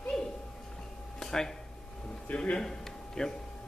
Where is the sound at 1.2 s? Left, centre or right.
Centre.